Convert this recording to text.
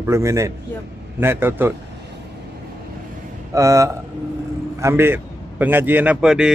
Minit. Yep. Naik tuk-tuk. Ambil pengajian apa di